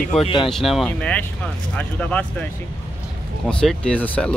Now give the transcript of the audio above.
Importante, né, mano? Que mexe, mano, ajuda bastante, hein? Com certeza, cê é louco.